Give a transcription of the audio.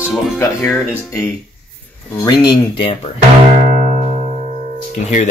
So what we've got here is a ringing damper. You can hear